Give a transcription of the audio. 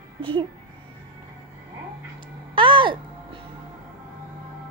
Ah!